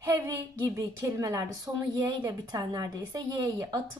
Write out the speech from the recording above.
Heavy gibi kelimelerde sonu Y ile bitenlerde ise Y'yi atıp